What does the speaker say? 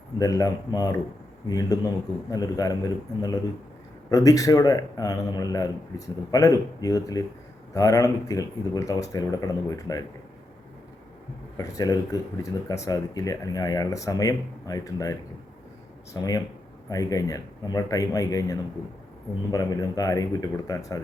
ഇതെല്ലാം മാറും, വീണ്ടും നമുക്ക് നല്ലൊരു കാലം വരും എന്നുള്ളൊരു പ്രതീക്ഷയോടെ ആണ് നമ്മളെല്ലാവരും പിടിച്ചു നിൽക്കുന്നത്. പലരും ജീവിതത്തിൽ ധാരാളം വ്യക്തികൾ ഇതുപോലത്തെ അവസ്ഥയിലൂടെ കടന്നു പോയിട്ടുണ്ടായിരിക്കും. പക്ഷെ ചിലർക്ക് പിടിച്ചു നിൽക്കാൻ സാധിക്കില്ല, അല്ലെങ്കിൽ അയാളുടെ സമയം ആയിട്ടുണ്ടായിരിക്കും. സമയം ആയിക്കഴിഞ്ഞാൽ, നമ്മുടെ ടൈം ആയിക്കഴിഞ്ഞാൽ നമുക്ക് ഒന്നും പറയാൻ പറ്റില്ല, നമുക്ക് ആരെയും കുറ്റപ്പെടുത്താൻ സാധിക്കില്ല.